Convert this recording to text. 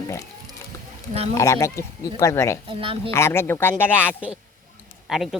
আর আমরা কি কি করবো রে? নাম। আর আমরা দোকানদারে আছি আর একটু।